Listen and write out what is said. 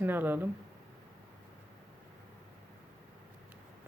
Alalım.